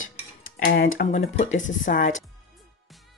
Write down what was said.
And I'm going to put this aside.